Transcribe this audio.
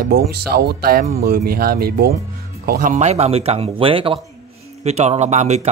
4, 6, 8, 10, 12, 14, khoảng hăm mấy 30 cần một vế các bác. Cứ cho nó là 30 cần.